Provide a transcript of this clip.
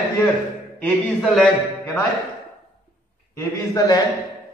Here, AB is the length. Can I? AB is the length.